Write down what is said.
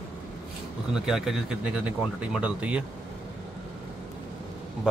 उसके अंदर क्या क्या चीज़ कितने कितने क्वांटिटी में डलती है।